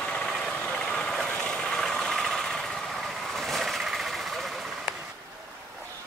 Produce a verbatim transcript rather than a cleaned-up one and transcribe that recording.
(no speech)